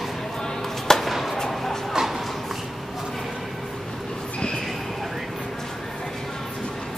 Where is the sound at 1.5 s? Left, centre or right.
Centre.